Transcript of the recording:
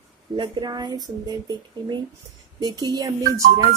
लग रहा है सुंदर देखने में। देखिए ये हमने जीरा।